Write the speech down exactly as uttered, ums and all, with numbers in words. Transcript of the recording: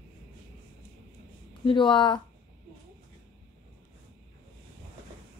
이리 와.